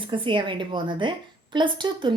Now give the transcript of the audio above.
Discuss ചെയ്യാൻ വേണ്ടി പോകുന്നത് +2.